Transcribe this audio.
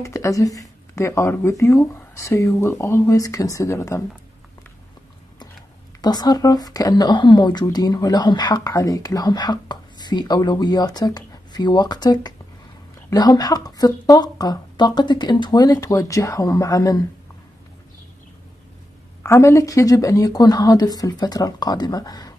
As if they are with you, so you will always consider them. تصرف كأنهم موجودين ولهم حق عليك، لهم حق في أولوياتك، في وقتك، لهم حق في الطاقة، طاقتك أنت وين توجهها ومع من. عملك يجب أن يكون هادف في الفترة القادمة.